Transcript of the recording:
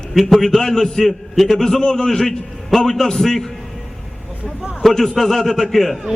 Відповідальності, яке безумовно лежить, мабуть, на всіх. Хочу сказати таке.